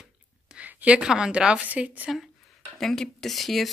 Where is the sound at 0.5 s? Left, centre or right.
Right.